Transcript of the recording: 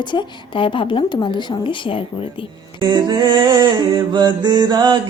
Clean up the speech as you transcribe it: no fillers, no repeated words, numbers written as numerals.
তাই ভাবলাম তোমাদের সঙ্গে শেয়ার করে দিই। रे बदरा।